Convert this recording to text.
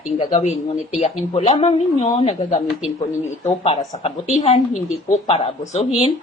Gagawin. Ngunit tiyakin po lamang ninyo na gagamitin po ninyo ito para sa kabutihan, hindi po para abusuhin.